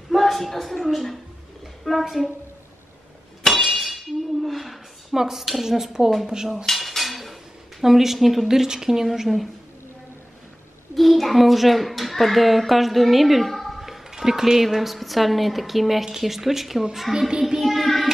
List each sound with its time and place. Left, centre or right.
0.1 s a woman's voice: centre
3.4 s a sound: left
3.8 s a sound: centre
5.1 s a woman's voice: centre
6.2 s cutlery: right
6.5 s cutlery: centre
7.8 s a woman's voice: centre
8.5 s a woman's voice: centre
11.0 s a child's voice: centre
14.1 s a woman's voice: centre
17.6 s child singing: centre